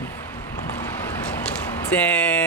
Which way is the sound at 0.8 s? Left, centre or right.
Centre.